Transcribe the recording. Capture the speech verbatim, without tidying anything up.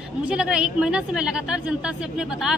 मुझे लग रहा है एक महीना से मैं लगातार जनता से अपने बता।